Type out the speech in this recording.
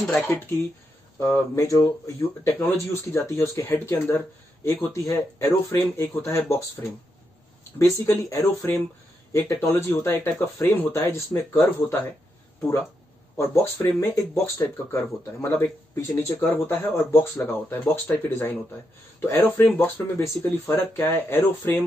Racket की में जो टेक्नोलॉजी यूज की जाती है उसके हेड के अंदर एक होती है एरो फ्रेम, एक होता है box frame. Basically arrow frame एक टेक्नोलॉजी होता है, एक टाइप का फ्रेम होता है जिसमें कर्व होता है पूरा, और बॉक्स फ्रेम में एक बॉक्स टाइप का कर्व होता है, मतलब एक पीछे नीचे कर्व होता है और बॉक्स लगा होता है, बॉक्स टाइप का डिजाइन होता है। तो arrow frame box frame में बेसिकली फर्क क्या है? Arrow frame.